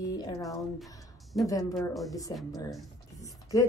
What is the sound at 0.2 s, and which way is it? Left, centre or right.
Speech, centre.